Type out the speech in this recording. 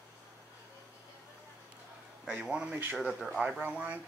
Now you want to make sure that their eyebrow line